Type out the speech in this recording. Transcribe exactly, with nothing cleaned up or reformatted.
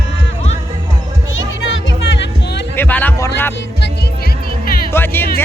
นี่พี่น้องพี่ฟ้าหลังฝน พี่ฟ้าหลังฝนครับ ตัวจริงเสียงจริงค่ะ ตัวจริงเสีย